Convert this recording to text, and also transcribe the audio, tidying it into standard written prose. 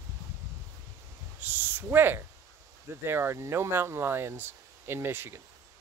Swear that there are no mountain lions in Michigan.